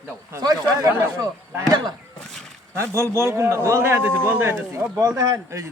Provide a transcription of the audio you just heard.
600 1500। ইয়াল্লা। হ্যাঁ, বল বল কোনটা? বল দেখাইতেছি, বল দেখাইতেছি। ও বল দেখেন। এই যে।